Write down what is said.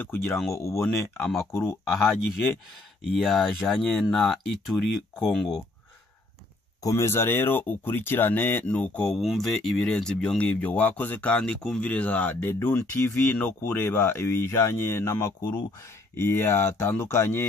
Kugira ngo ubone amakuru ahagije yajanye na Ituri Congo. Komeza rero ukurikirane nuko wumve ibirenze ibyo ngibyo. Wakoze kandi kumviriza The Dune TV no kureba ibijanye n'amakuru yatandukanye.